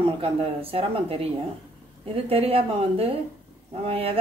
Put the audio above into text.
நம்மளுக்கு அந்த சிரமம் தெரியும். இது தெரியாமல் வந்து நம்ம எதை.